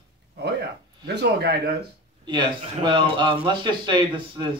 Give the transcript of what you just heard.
Oh, yeah. This old guy does. Yes, well, let's just say this is